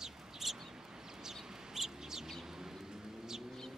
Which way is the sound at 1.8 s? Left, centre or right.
Centre.